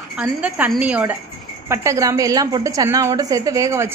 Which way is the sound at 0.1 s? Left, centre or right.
Centre.